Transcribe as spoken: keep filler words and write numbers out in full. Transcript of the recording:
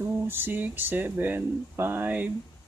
two six seven five.